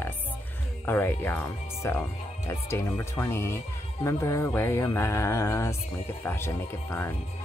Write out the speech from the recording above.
All right, y'all. So that's day number 20. Remember, wear your mask, make it fashion, make it fun.